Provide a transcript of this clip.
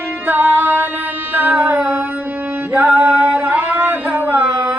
अनंत या राघवा.